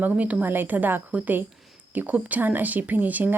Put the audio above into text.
मग मी तुम्हाला इथं दाखवते की खूप छान अशी फिनिशिंग.